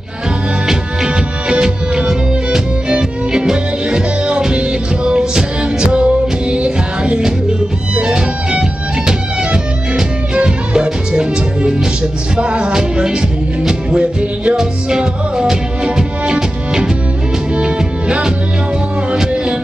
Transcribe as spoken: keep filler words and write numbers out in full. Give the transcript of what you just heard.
Well, you held me close and told me how you felt, but temptation's fire burns deep within your soul. Now you're wondering.